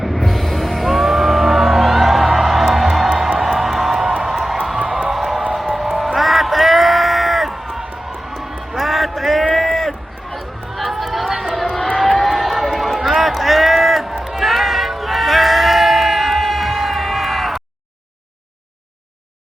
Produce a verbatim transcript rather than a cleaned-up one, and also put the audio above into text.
Latin! Latin! Latin!